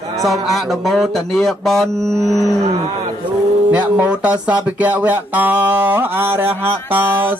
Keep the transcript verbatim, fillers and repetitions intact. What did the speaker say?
សូមអនុមោទនាបុណ្យ នមោតស្សៈភគវៈតោអរហតោ។